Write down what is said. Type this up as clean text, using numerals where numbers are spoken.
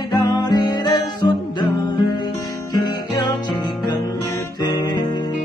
Đó đi đến suốt đời, khi yêu chỉ cần như thế.